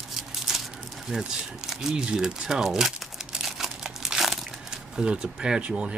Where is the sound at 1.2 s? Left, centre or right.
Centre.